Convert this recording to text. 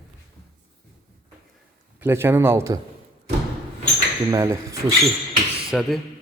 Pilləkənin altı deməli xüsusi bir hissədir.